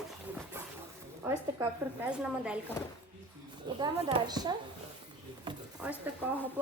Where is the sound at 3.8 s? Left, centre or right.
Centre.